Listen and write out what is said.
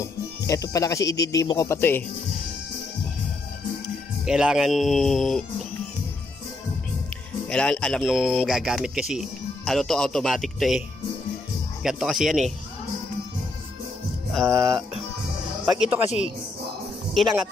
Ito pala kasi ididimo ko pa to eh. Kailangan alam nung gagamit kasi ano to, automatic to eh. Ganito kasi yan eh. Pag ito kasi inangat.